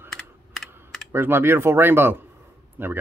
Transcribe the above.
Where's my beautiful rainbow? There we go.